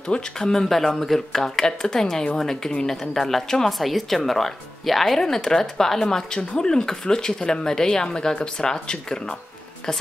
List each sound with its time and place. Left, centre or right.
0.4 s speech: centre